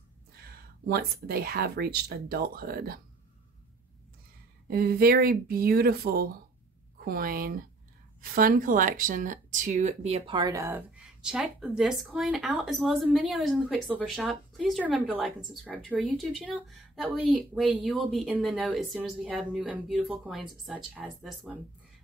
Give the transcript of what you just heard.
once they have reached adulthood. Very beautiful coin, fun collection to be a part of. Check this coin out as well as many others in the Quicksilver shop. Please do remember to like and subscribe to our YouTube channel. That way you will be in the know as soon as we have new and beautiful coins such as this one.